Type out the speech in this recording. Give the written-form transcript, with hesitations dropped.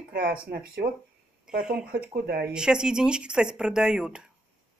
Прекрасно, все. Потом хоть куда их. Сейчас единички, кстати, продают.